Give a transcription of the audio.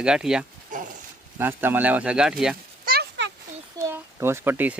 ગાંઠિયા નાસ્તામાં લેવા છે, ગાંઠિયા, ઢોસપટ્ટી છે.